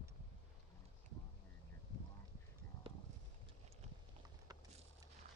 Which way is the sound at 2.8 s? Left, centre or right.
Right.